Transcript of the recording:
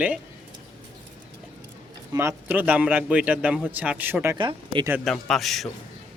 মাত্র দাম রাখবো, এটার দাম হচ্ছে 800 টাকা, এটার দাম 500।